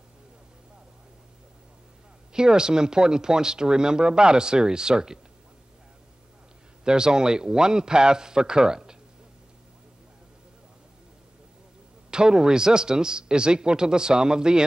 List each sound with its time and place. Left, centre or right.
2.3 s speech: centre
6.8 s speech: centre
12.1 s speech: centre